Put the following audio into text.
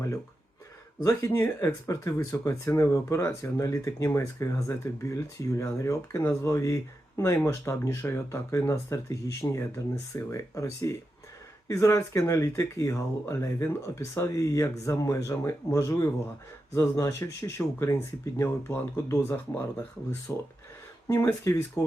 Малюк. Західні експерти високо оцінили операцію. Аналітик німецької газети Більд Юліан Рьопке назвав її наймасштабнішою атакою на стратегічні ядерні сили Росії. Ізраїльський аналітик Ігал Левін описав її як за межами можливого, зазначивши, що українці підняли планку до захмарних висот. Німецький військовий